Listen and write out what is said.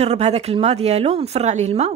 نشرب هذاك الماء ديالو، نفرغ عليه الماء.